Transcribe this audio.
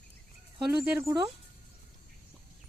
হলুদের গুঁড়ো।